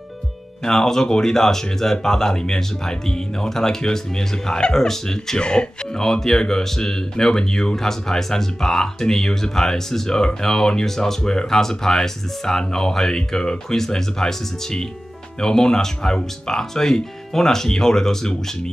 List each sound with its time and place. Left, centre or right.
0.7 s speech: centre
5.9 s speech: centre